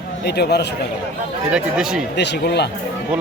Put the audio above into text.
এইটাও 1200 টাকা। এটা কি দেশি? দেশি গোল্লা।